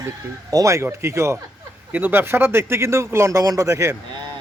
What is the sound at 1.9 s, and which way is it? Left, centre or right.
A man's voice, right.